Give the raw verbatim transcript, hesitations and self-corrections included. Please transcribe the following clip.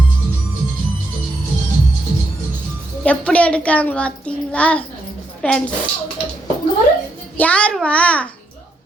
எப்படி எடுக்காங்க பார்த்தீங்களா ஃப்ரெண்ட்ஸ்? யாருவா?